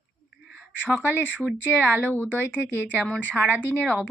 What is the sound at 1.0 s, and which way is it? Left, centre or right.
Speech, left.